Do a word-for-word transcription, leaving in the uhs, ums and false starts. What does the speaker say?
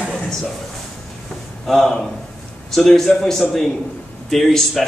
In summer. Um, so there's definitely something very special.